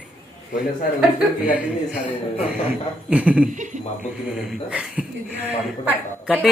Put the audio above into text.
పోయినసారి కట్టింది, ఈసారి మబ్బు కింద. కట్టి.